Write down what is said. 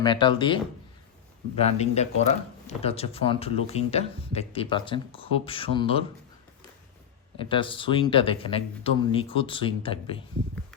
Metal দিয়ে ব্র্যান্ডিংটা করা। এটা হচ্ছে ফ্রন্ট লুকিংটা, দেখতেই পাচ্ছেন খুব সুন্দর। এটা সুইংটা দেখেন, একদম নিখুঁত সুইং থাকবে।